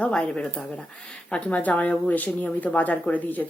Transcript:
বাইরে বেরোতে হবে না। কাকিমার জামাইবাবু এসে নিয়মিত বাজার করে দিয়ে যেত।